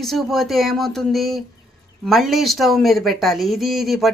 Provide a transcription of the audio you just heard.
తీసుకుపోతే ఏమవుతుంది, మళ్ళీ స్టవ్ మీద పెట్టాలి. ఇది.